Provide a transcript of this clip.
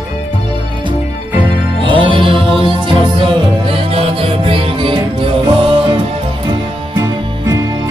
All in all, it's just another brick in the wall.